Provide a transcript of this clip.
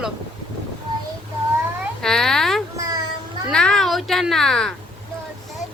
হ্যাঁ, না ওইটা না।